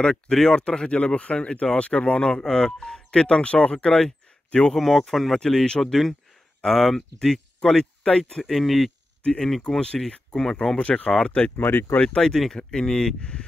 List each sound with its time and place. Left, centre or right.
0.0 s speech: centre
2.4 s speech: centre
4.7 s speech: centre
5.4 s speech: centre
8.5 s speech: centre
9.8 s speech: centre
10.8 s speech: left
11.5 s speech: left
12.2 s speech: centre